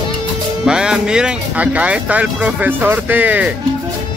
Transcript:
Vaya, miren, acá está el profesor de